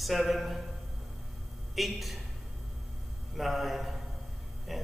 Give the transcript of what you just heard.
7, 8, 9, and